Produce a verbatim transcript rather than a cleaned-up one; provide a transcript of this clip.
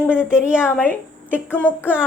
என்பது தெரியாமல் திக்குமுக்கு.